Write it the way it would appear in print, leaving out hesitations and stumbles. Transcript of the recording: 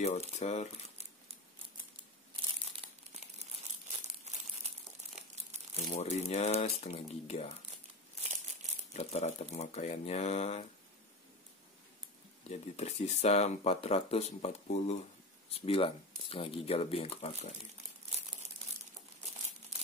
Ocer. Memorinya setengah giga. Rata-rata pemakaiannya jadi tersisa 449, setengah giga lebih yang kepakai.